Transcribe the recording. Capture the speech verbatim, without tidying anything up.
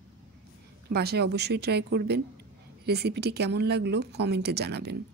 বাসায় অবশ্যই ট্রাই করবেন। রেসিপিটি কেমন লাগলো কমেন্টে জানাবেন।